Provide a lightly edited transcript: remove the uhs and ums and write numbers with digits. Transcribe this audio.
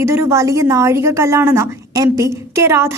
ഇതൊരു വലിയ നാഴികക്കല്ലാണെന്ന് MP K.